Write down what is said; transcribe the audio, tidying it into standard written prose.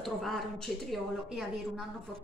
Trovare un cetriolo e avere un anno fortunato.